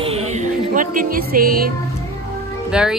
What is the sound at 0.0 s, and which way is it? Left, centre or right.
Music, right.